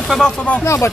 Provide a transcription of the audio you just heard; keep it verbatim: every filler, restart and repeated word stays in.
Foi mal, foi mal. Não, mas.